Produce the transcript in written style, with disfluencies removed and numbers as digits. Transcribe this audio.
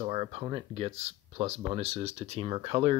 So our opponent gets plus bonuses to Temur colors.